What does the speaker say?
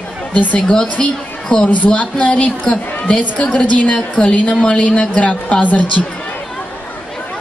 Да се готви хор Златна рибка, детска градина Калина Малина, град Пазарджик.